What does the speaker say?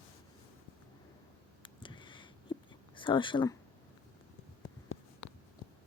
Savaşalım.